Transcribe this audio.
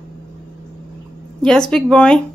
Yes, big boy.